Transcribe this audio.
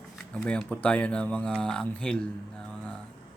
Gabayan po tayo ng mga anghel na mga.